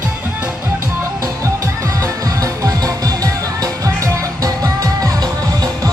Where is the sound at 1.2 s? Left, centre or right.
Right.